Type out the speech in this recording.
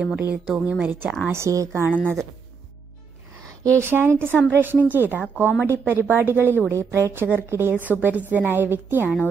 മുറിയിൽ തൂങ്ങി മരിച്ച ആശയെ കാണുന്നത്. ഏഷ്യാനെറ്റ് സംപ്രേഷണം ചെയ്ത കോമഡി പരിപാടികളിലൂടെ പ്രേക്ഷകർക്കിടയിൽ സുപരിചിതനായ വ്യക്തിയാണ്.